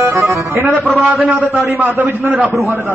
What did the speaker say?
ایہناں دے پریوار دے ناں تے تاڑی مار دیو وی جنہاں نے رب روحاں دے۔